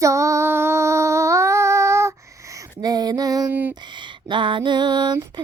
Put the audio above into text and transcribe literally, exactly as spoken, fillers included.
내는 나는.